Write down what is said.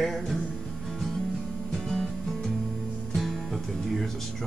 But the years of struggle.